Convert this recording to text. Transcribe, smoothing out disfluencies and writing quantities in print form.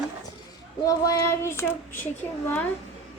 Burada bayağı bir çok şekil var.